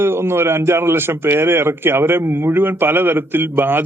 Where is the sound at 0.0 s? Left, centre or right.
Right.